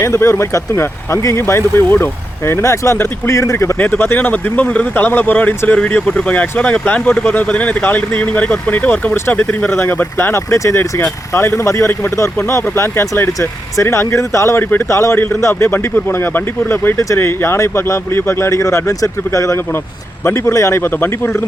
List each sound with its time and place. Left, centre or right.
0.0 s speech: left
3.8 s speech: left
9.6 s speech: left